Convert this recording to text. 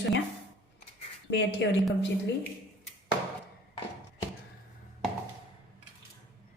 અહીંયા 2થી 2.5 કપ જેટલી.